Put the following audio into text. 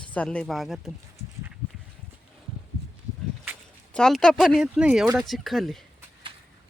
चाललंय बागातून, चालता पण येत नाही, एवढा चिखल आहे.